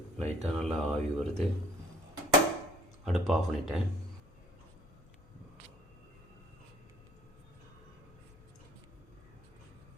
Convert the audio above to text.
லைட்டாக நல்லா ஆவி வருது. அடுப்பு ஆஃப் பண்ணிட்டேன்.